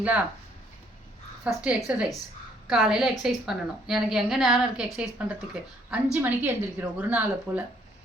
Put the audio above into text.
First exercise, காலையில் exercise பண்ணணும். எனக்கு எங்கே நேரம் இருக்குது எக்ஸசைஸ் பண்ணுறதுக்கு? 5 மணிக்கு எழுந்திரிக்கிறோம் ஒரு நாளை போல்.